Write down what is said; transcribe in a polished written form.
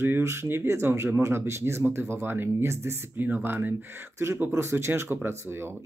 Już nie wiedzą, że można być niezmotywowanym, niezdyscyplinowanym, którzy po prostu ciężko pracują.